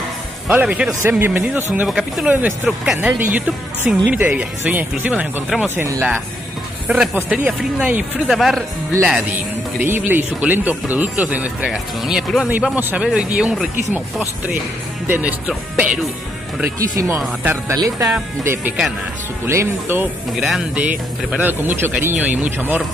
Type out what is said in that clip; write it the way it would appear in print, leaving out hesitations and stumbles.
Hola viajeros, sean bienvenidos a un nuevo capítulo de nuestro canal de YouTube Sin Límite de Viajes. Hoy en exclusiva nos encontramos en la repostería Frina y Fruta Bar Vladi. Increíble y suculentos productos de nuestra gastronomía peruana. Y vamos a ver hoy día un riquísimo postre de nuestro Perú. Riquísimo tartaleta de pecana, suculento, grande, preparado con mucho cariño y mucho amor.